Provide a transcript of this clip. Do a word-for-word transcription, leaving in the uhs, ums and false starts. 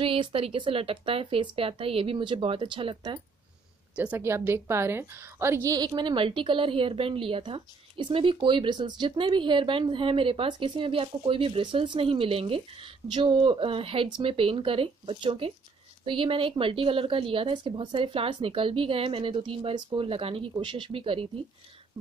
ये इस तरीके से लटकता है, फेस पे आता है, ये भी मुझे बहुत अच्छा लगता है, जैसा कि आप देख पा रहे हैं। और ये एक मैंने multi colour hair band लिया था, इसमें भी कोई ब्रिसल्स, जितने भी हेयर बैंड हैं मेरे पास किसी में भी आपको कोई भी ब्रिसल्स नहीं मिलेंगे जो हेड्स में पेन करें बच्चों के। तो ये मैंने एक मल्टी कलर का लिया था, इसके बहुत सारे फ्लावर्स निकल भी गए हैं, मैंने दो तीन बार इसको लगाने की कोशिश भी करी थी।